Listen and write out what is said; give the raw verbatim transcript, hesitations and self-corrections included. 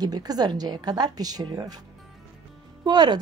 Gibi kızarıncaya kadar pişiriyorum. Bu arada